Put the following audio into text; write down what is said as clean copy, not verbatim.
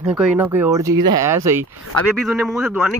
कोई ना कोई और चीज़ है सही। अभी अभी तूने मुंह से धुआं।